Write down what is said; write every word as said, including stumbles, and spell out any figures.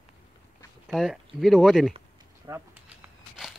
ถ่ายวิดีโอตินี่ ครับ